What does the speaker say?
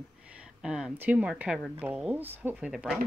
Two more covered bowls. Hopefully the brown